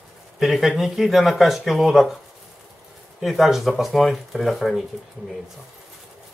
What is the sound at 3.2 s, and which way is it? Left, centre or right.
Speech, centre.